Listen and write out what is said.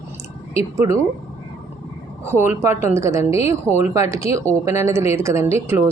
ఇప్పుడు whole part ఉంది కదండి, హోల్ పార్ట్కి ఓపెన్ అనేది లేదు కదండి, క్లోజ్.